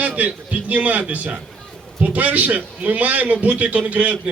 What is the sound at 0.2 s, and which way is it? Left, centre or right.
A man's voice, right.